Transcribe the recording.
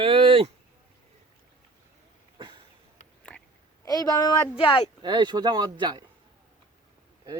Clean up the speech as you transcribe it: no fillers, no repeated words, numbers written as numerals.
এই এই বামে মাছ যায়। এই সোজা মাছ যায়।